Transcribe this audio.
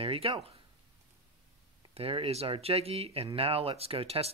There you go. There is our Jeggy, and now let's go test